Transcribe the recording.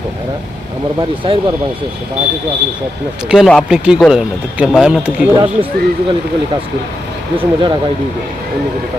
এরা আমার বাড়ি চারবার ভাঙছে, যা কিছু আসলে সব নষ্ট। কেন, আপনি কি করেন এমনিতে? এমনিতে কি আমি করেন? রাজমিস্ত্রি, জোগালি টোগালি কাজ করি, যে সময় যারা পাই দিই, অন্য কোনো কাজ।